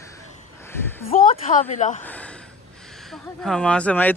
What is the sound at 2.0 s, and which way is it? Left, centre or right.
Speech, centre.